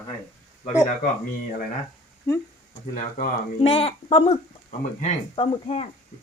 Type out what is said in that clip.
ให้รอบที่แล้วก็มีอะไรนะ หึ รอบที่แล้วก็มี แม่ปลาหมึก ปลาหมึกแห้ง ปลาหมึกแห้ง